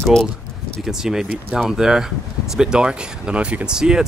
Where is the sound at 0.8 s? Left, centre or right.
Centre.